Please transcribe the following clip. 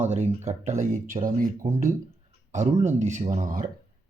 குருநாதரின் கட்டளையைச் சிரமேற்கொண்டு அருள்நந்தி சிவனார்.